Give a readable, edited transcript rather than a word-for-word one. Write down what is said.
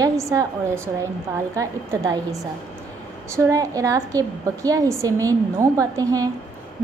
हिस्सा और सूरह अनफ़ाल का इब्तदाई हिस्सा। सूरह अराफ़ के बकिया हिस्से में 9 बातें हैं।